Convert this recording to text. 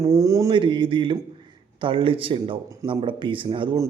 മൂന്ന് രീതിയിലും തള്ളിച്ചുണ്ടാവും നമ്മുടെ പീസിന്. അതുകൊണ്ട്.